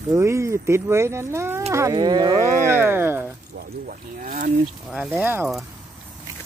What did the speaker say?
เฮ้ย ติดไว้นั่นนะ เอ้ย ว่าอยู่ว่าเฮียน ว่าแล้ว